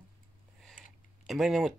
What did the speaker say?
Anybody know what